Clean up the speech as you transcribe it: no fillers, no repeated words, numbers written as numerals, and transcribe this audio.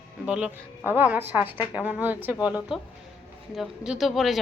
বলো বাবা, আমার শ্বাসটা কেমন হয়েছে বলো তো। যাও, জুতো পরে যাও।